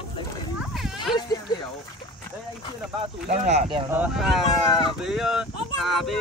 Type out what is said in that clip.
Đây anh chia là 3 túi. Đâu nhỉ? Để Hà với.